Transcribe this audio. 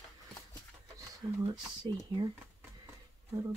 So let's see here. Little